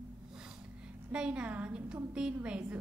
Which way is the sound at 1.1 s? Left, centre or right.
Centre.